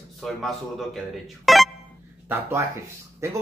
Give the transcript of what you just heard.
Soy más zurdo que derecho. Tatuajes. Tengo